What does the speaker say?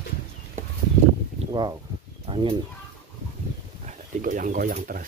Wow, angin. Digoyang-goyang terus.